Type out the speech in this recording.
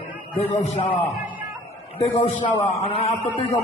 Big up Shower. Big up Shower. And I have to big up.